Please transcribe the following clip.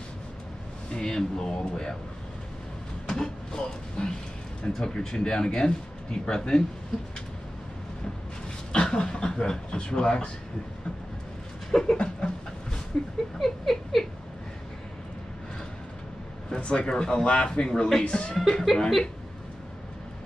And blow all the way out. And tuck your chin down again. Deep breath in. Good. Just relax. That's like a laughing release, right?